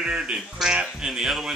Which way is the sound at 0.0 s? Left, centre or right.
Centre.